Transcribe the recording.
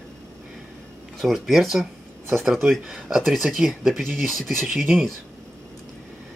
Сорт перца с остротой от 30 до 50 тысяч единиц.